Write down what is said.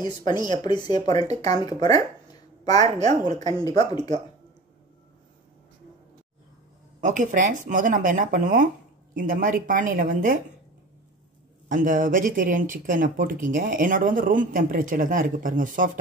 Use பண்ணி எப்படி செய்ய போகிறேன்ட்டு காமிக்க போகிறேன். பாருங்கள், உங்களுக்கு கண்டிப்பாக பிடிக்கும். ஓகே ஃப்ரெண்ட்ஸ், முதல் நம்ம என்ன பண்ணுவோம், இந்த மாதிரி பானையில் வந்து அந்த வெஜிடேரியன் சிக்கனை போட்டுக்கிங்க. என்னோடய வந்து ரூம் டெம்பரேச்சரில் தான் இருக்குது பாருங்கள், சாஃப்டாக.